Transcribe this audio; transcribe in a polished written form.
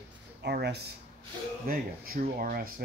RS Vega, true RS.